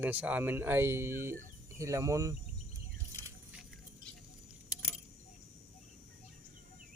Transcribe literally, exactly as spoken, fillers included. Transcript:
Sa amin ay hilamon.